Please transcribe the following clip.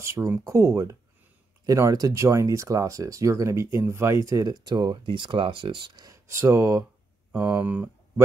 Classroom code in order to join these classes. You're going to be invited to these classes. So when